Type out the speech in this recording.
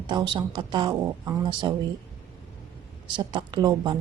1,000 katao ang nasawi sa Tacloban.